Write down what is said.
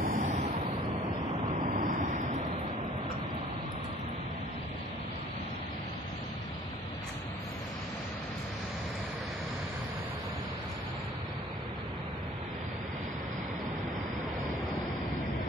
(no speech)